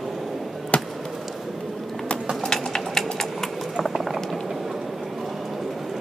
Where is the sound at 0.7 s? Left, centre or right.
Left.